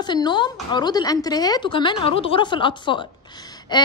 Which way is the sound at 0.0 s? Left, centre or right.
Centre.